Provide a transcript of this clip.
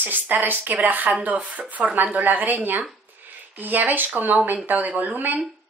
Se está resquebrajando, formando la greña, y ya veis cómo ha aumentado de volumen.